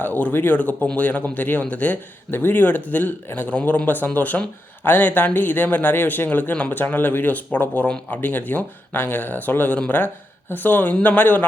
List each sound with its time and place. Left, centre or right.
0.0 s speech: left